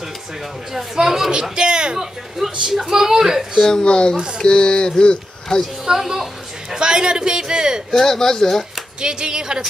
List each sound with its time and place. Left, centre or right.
0.7 s a child's voice: centre
1.3 s a man's voice: right
2.4 s a child's voice: centre
3.8 s speech: left
5.9 s a child's voice: centre
6.8 s a man's voice: right
7.9 s speech: centre
9.0 s a man's voice: right